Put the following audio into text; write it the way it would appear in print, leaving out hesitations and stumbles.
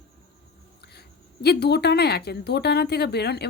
যে দোটানায় আছেন, দোটানা থেকে বেরোন।